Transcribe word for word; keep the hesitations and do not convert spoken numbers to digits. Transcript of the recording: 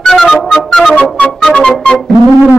(no speech)